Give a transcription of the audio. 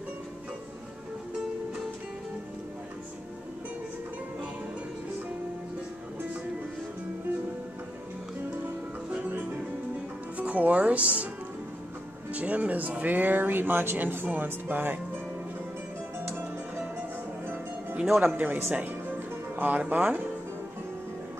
Of course, Jim is very much influenced by, you know what I'm going to say, Audubon.